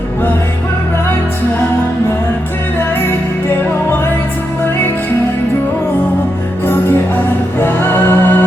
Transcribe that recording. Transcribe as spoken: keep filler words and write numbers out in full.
ไปว่ารักเธอมากแค่ไหนเก็บเอาไว้ทำไมเคยรู้ ก็แค่แอบรัก